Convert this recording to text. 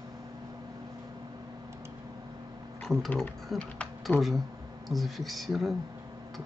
Ctrl-R тоже зафиксируем.